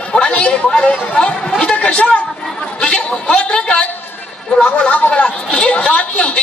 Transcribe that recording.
आणि हा? इथं कशाला? तुझे होत रे काय? लांब लांब उभा. तुझी जात कोणती?